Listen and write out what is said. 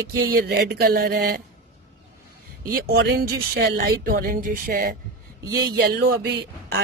देखिए ये red colour है, ये ऑरेंजिश है, लाइट ऑरेंजिश है, ये येलो अभी।